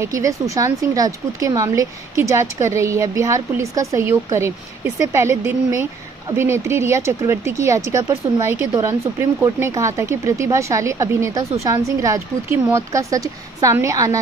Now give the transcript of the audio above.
कि वह सुशांत सिंह राजपूत के मामले की जांच कर रही है, बिहार पुलिस का सहयोग करें। इससे पहले दिन में अभिनेत्री रिया चक्रवर्ती की याचिका पर सुनवाई के दौरान सुप्रीम कोर्ट ने कहा था कि प्रतिभाशाली अभिनेता सुशांत सिंह राजपूत की मौत का सच सामने आना।